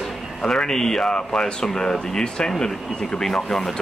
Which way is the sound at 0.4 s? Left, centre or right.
Centre.